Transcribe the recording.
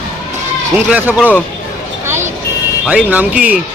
কোন ক্লাসে পড়ো? ভাই, নাম কি?